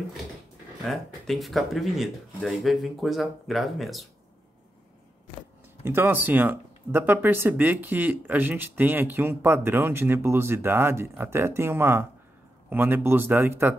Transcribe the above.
né? Tem que ficar prevenido, que daí vai vir coisa grave mesmo. Então, assim, ó, dá para perceber que a gente tem aqui um padrão de nebulosidade, até tem uma nebulosidade que está